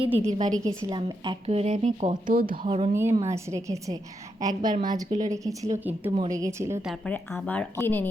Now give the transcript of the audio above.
দিদির বাড়ি গেছিলাম, অ্যাকোয়ারিয়ামে কত ধরনের মাছ রেখেছে। একবার মাছগুলো রেখেছিল কিন্তু মরে গেছিলো, তারপরে আবার কিনে নিয়ে।